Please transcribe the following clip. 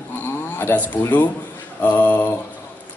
Ada 10.